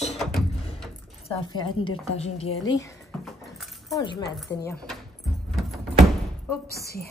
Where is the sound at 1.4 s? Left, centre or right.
Centre.